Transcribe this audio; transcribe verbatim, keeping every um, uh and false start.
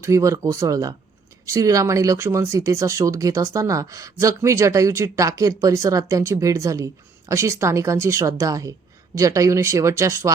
पृथ्वीवर कोसळला. श्रीराम आणि लक्ष्मण सीतेचा शोध घेत असताना जखमी जटायूची टाकेद परिसरात त्यांची भेट झाली, अशी स्थानिकांची श्रद्धा आहे. जटायूने शेवटच्या श्वास.